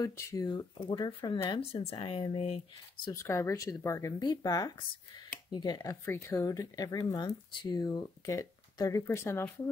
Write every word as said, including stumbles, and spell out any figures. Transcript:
To order from them, since I am a subscriber to the Bargain Bead Box. You get a free code every month to get thirty percent off of